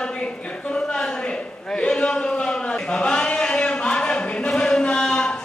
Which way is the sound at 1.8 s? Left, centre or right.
Left.